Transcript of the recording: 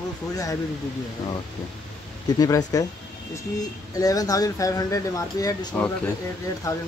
Full heavy duty भी है। Okay, कितनी प्राइस का है? इसकी 11,500 MRP है, डिस्काउंट करके 8,000।